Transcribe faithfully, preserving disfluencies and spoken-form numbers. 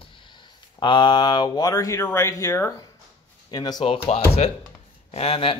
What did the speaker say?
Uh, water heater right here in this little closet. And that